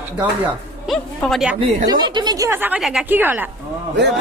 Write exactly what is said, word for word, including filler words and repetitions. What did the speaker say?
গাঁৱলীয়া। ফকতীয়া। তুমি তুমি কি সঁচা কৈ দিয়া, গাখীৰ গাঁৱলা? এই।